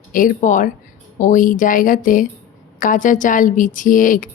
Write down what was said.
এরপর ওই জায়গাতে কাঁচা চাল বিছিয়ে।